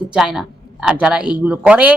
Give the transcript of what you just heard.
চায় না। আর যারা এইগুলো করে।